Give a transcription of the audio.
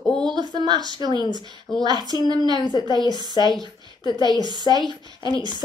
All of the masculines, letting them know that they are safe, that they are safe, and it's